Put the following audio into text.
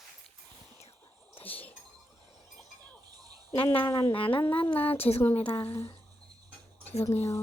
다시. 나나나나나나나 죄송합니다. 죄송해요.